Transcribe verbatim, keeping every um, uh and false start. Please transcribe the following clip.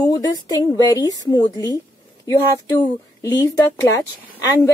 Do this thing very smoothly. You have to leave the clutch and